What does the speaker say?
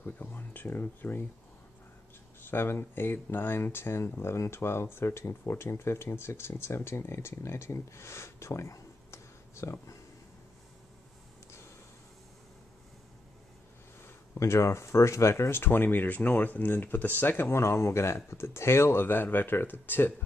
We go 1, 2, 3, 4, 5, 6, 7, 8, 9, 10, 11, 12, 13, 14, 15, 16, 17, 18, 19, 20. So we draw our first vector is 20 meters north, and then to put the second one on, we're going to put the tail of that vector at the tip